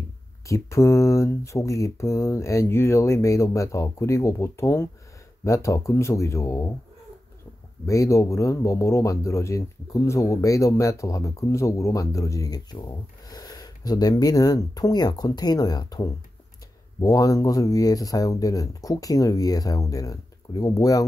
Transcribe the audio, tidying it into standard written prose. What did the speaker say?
깊은, 속이 깊은, and usually made of metal. 그리고 보통 metal, 금속이죠. Made of는 뭐뭐로 만들어진, 금속, made of metal 하면 금속으로 만들어진이겠죠. 그래서 냄비는 통이야, 컨테이너야, 통. 뭐 하는 것을 위해서 사용되는, cooking을 위해 사용되는, 그리고 모양.